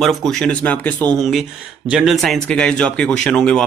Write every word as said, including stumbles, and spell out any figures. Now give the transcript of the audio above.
Of question इसमें आपके सौ होंगे। जनरल साइंस के गाइस जो आपके क्वेश्चन होंगे वो।